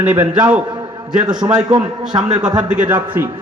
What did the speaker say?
নেবেন। যা হোক, যেহেতু সময় কম, সামনের কথার দিকে যাচ্ছি।